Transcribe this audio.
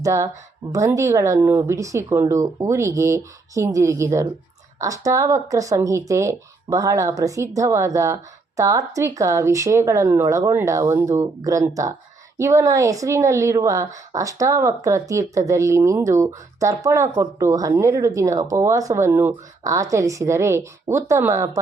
ಬಂದಿಗಳನ್ನು ಬಿಡಿಸಿಕೊಂಡು ಊರಿಗೆ ಹಿಂದಿರುಗಿದರು. ಅಷ್ಟಾವಕ್ರ ಸಂಹಿತೆ ಬಹಳ ಪ್ರಸಿದ್ಧವಾದ ತಾತ್ವಿಕ ವಿಷಯಗಳನ್ನೊಳಗೊಂಡ ಒಂದು ಗ್ರಂಥ. ಇವನ ಹೆಸರಿನಲ್ಲಿರುವ ಅಷ್ಟಾವಕ್ರ ತೀರ್ಥದಲ್ಲಿ ಮಿಂದು ತರ್ಪಣ ಕೊಟ್ಟು 12 ದಿನ ಉಪವಾಸವನ್ನು ಆಚರಿಸಿದರೆ ಉತ್ತಮ.